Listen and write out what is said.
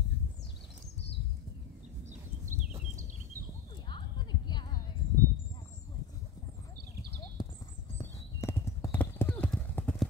We are gonna go.